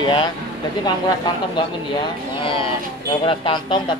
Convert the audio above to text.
Ya. Jadi nggak nguras kantong Mbak Min ya. Iya. Nggak nguras kantong.